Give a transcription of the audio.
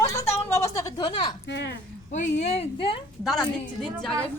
তেমন ব্যবস্থা করতে হবে না। ওই ইয়ে দে। দাঁড়া, দিচ্ছি দিচ্ছি আগে।